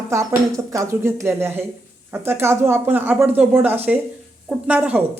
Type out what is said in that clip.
आता आपण याच्यात काजू घेतलेले आहे. आता काजू आपण आबडधोबड असे कुटणार आहोत.